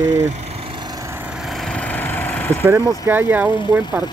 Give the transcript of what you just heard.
Esperemos que haya un buen partido.